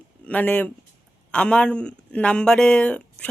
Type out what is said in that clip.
মানে আমার নাম্বারে।